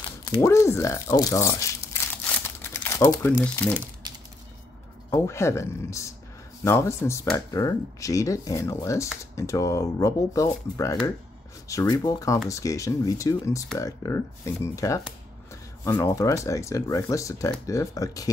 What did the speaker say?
What is that? Oh gosh. Oh goodness me. Oh heavens. Novice Inspector, Jaded Analyst, into a Rubblebelt Braggart, Cerebral Confiscation, V2 Inspector, Thinking Cap, Unauthorized Exit, Reckless Detective, a